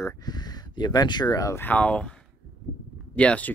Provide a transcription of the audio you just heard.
The adventure of how, yes, you